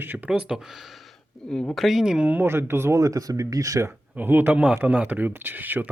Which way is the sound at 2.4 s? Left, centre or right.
Right.